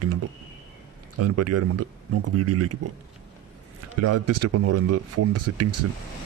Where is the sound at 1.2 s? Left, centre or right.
Right.